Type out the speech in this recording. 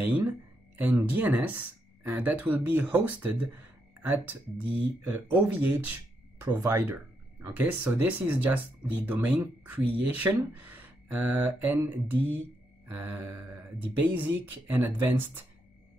And DNS that will be hosted at the OVH provider. Okay, so this is just the domain creation and the basic and advanced.